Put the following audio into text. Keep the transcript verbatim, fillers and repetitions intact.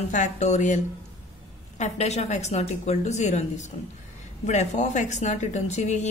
Factorial f dash of x naught equal to zero అని తీసుకుందాం. ఇప్పుడు F of X not ఇటు నుంచి.